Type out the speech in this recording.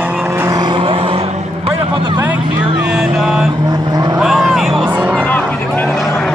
Right up on the bank here, and well, he will certainly not be the candidate.